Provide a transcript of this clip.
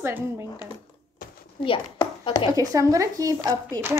But I didn't bring them. Yeah. Okay. Okay, so I'm gonna keep a paper.